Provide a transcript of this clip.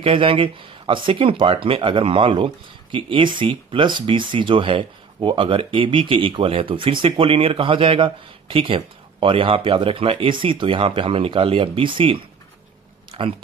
कहे जाएंगे। और सेकंड पार्ट में अगर मान लो कि AC plus BC जो है वो अगर AB के इक्वल है तो फिर से कोलिनियर कहा जाएगा, ठीक है। और यहां पे याद रखना AC, तो यहां पे हमने निकाल लिया BC।